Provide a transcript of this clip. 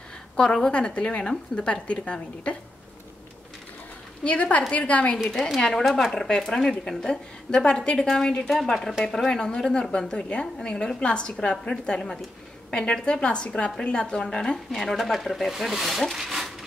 കുറവ് കനത്തിൽ വേണം ഇത് പരത്തിയെടുക്കാൻ വേണ്ടിയിട്ട്. ഇനി ഇത് പരത്തിയെടുക്കാൻ വേണ്ടിയിട്ട് ഞാനിവിടെ ബട്ടർ പേപ്പറാണ് എടുക്കുന്നത്. ഇത് പരത്തിയെടുക്കാൻ വേണ്ടിയിട്ട് ബട്ടർ പേപ്പർ വേണമെന്നൊരു നിർബന്ധമില്ല. നിങ്ങളൊരു പ്ലാസ്റ്റിക് റാപ്പർ എടുത്താലും മതി. അപ്പം എന്റെ അടുത്ത് പ്ലാസ്റ്റിക് റാപ്പർ ഇല്ലാത്തതുകൊണ്ടാണ് ഞാനിവിടെ ബട്ടർ പേപ്പർ എടുക്കുന്നത്.